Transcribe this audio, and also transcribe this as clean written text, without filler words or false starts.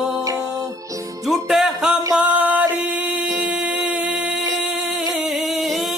झूठे हमारी।